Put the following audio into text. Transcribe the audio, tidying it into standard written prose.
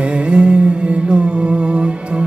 लो तुम।